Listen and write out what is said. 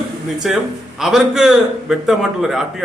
നിശ്ചയം, അവർക്ക് വ്യക്തമായിട്ടുള്ള രാഷ്ട്രീയ.